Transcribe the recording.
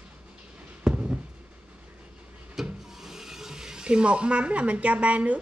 Thì một mắm là mình cho 3 nước.